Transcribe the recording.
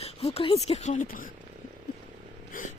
В українських Альпах.